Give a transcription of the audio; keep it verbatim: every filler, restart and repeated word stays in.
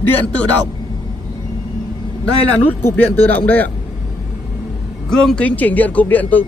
Điện tự động. Đây là nút cụp điện tự động đây ạ. Gương kính chỉnh điện cụp điện tự.